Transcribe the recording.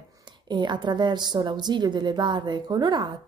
E attraverso l'ausilio delle barre colorate.